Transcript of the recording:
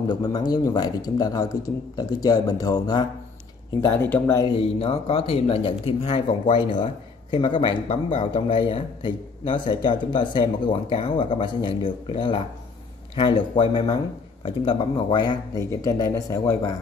Được may mắn giống như vậy thì chúng ta thôi chúng ta cứ chơi bình thường thôi. Hiện tại thì trong đây thì nó có thêm là nhận thêm hai vòng quay nữa. Khi mà các bạn bấm vào trong đây á, thì nó sẽ cho chúng ta xem một cái quảng cáo và các bạn sẽ nhận được đó là hai lượt quay may mắn, và chúng ta bấm vào quay ha, thì cái trên đây nó sẽ quay vào.